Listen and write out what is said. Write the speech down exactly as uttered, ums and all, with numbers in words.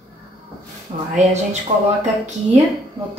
Ó, aí a gente coloca aqui no